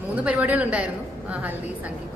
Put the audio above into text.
3 പരിപാടികളുണ്ടായിരുന്നു, haldi, Sangeeth.